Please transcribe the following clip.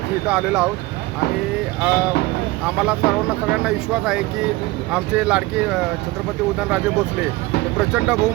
इथं आलेलो आहोत आणि आम्हाला सर्वांना सगळ्यांना विश्वास आहे की आमचे लाडके छत्रपती उदयनराजे भोसले हे प्रचंड.